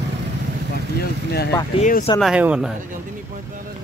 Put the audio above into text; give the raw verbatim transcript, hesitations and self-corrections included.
Party उसन आहे मना। जल्दी नहीं पहुंच।